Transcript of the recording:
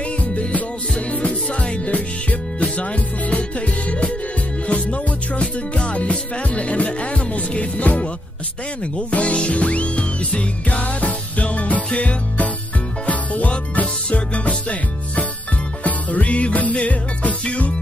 They's all safe inside their ship designed for flotation. 'Cause Noah trusted God, his family, and the animals gave Noah a standing ovation. You see, God don't care what the circumstance, or even if the future.